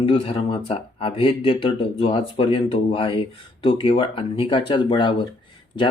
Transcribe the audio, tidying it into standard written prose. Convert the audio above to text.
हिंदू धर्माचा अभेद्य तट जो आजपर्यंत उभा आहे तो केवळ आन्हिकाच्याच बळावर. ज्या.